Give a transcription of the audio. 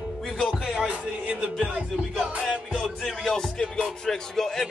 We've got KID in the building. We got M, we got D, we got Skip, we got Tricks, we got every.